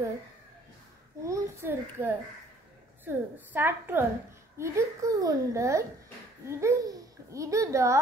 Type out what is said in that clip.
Moons இருக்கு. Saturn இதுக்கு வந்து இதுதான்.